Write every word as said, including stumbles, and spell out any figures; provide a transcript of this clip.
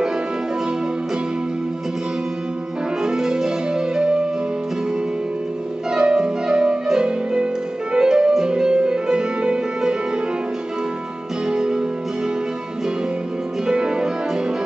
(no speech)